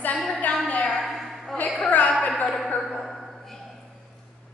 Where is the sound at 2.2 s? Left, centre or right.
Left.